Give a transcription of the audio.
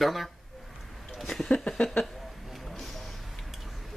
Down there.